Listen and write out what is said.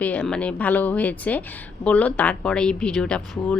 মানে ভালো হয়েছে বললো। তারপরে এই ভিডিওটা ফুল।